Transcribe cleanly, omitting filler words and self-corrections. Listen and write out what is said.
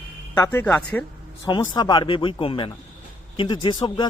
তাতে গাছের সমস্যা বাড়বে বই কমবে না। কিন্তু যেসব গাছ